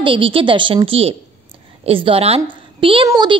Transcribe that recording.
देवी के दर्शन किए। इस दौरान पीएम मोदी।